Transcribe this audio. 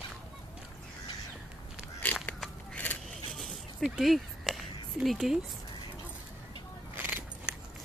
The geese. Silly geese.